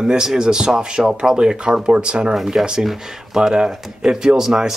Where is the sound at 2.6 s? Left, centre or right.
Centre.